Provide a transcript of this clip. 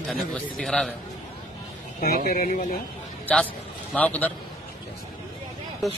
स्थिति खराब है। कहाँ पे रहने वाले हैं? चास माओ।